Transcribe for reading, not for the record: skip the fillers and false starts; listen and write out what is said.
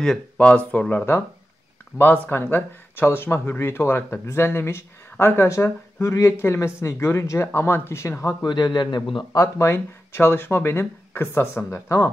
Bazı sorularda. Bazı kaynaklar çalışma hürriyeti olarak da düzenlemiş. Arkadaşlar, hürriyet kelimesini görünce aman kişinin hak ve ödevlerine bunu atmayın. Çalışma benim kıssasımdır. Tamam.